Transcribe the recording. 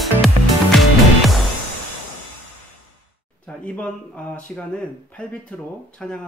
자, 이번 시간은 8비트로 찬양.